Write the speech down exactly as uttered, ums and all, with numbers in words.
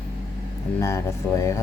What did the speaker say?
ด้านหน้าก็สวยครับ